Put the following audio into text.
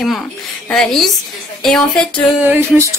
Ma valise. Et en fait, je me suis